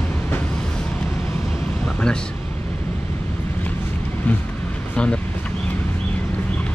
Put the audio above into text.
Panas. Mantap.